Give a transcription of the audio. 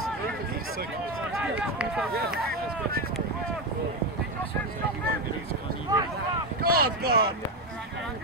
He's so committed. Go on, Bob!